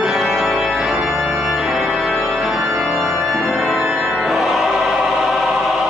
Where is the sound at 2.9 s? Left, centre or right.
Centre.